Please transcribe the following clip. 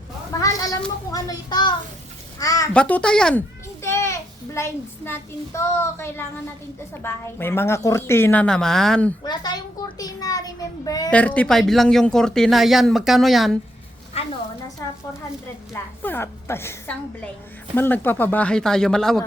Mahal, alam mo kung ano ito? Ah, Batuta yan. Hindi. Blinds natin to. Kailangan natin to sa bahay May mga natin. kurtina naman. Wala tayong kurtina, remember? 35 lang yung kurtina. Yan, magkano yan? Ano, nasa 400 plus. Patay. Isang blind. Mal, nagpapabahay tayo. Mal, awag.